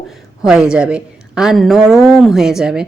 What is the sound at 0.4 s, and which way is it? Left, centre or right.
Speech, centre.